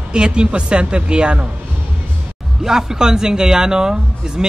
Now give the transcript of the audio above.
18% of Guyana. The Africans in Guyana is